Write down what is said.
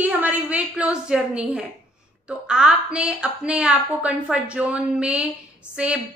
हमारी weight loss journey है, तो आपने अपने आप को कंफर्ट जोन में से